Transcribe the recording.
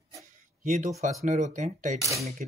ये दो फास्टनर होते हैं टाइट करने के।